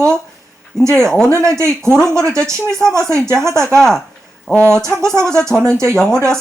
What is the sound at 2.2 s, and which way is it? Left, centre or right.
Speech, right.